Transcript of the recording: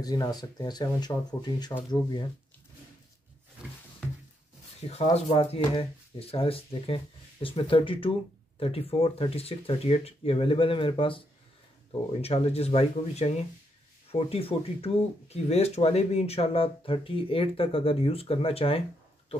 Magazine आ सकते हैं, 7 shot, 14 shot जो भी हैं। इसकी ख़ास बात यह है, ये साइज़ देखें, इसमें 32, 34, 36, 38 ये अवेलेबल है मेरे पास। तो इंशाल्लाह जिस भाई को भी चाहिए, 40, 42 की वेस्ट वाले भी इंशाल्लाह 38 तक अगर यूज़ करना चाहें तो।